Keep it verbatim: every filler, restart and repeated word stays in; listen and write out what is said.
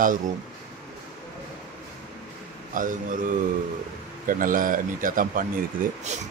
Room, அது ஒரு நல்லா நீட்டாக தான் பண்ணியிருக்குது.